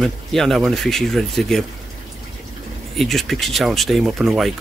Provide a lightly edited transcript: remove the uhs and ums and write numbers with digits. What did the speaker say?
You know when a fish is ready to go, it just picks its own steam up and away it